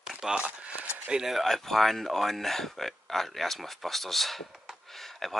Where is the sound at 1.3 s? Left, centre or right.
Centre.